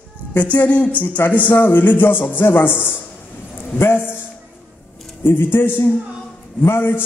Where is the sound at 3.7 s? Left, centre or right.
Left.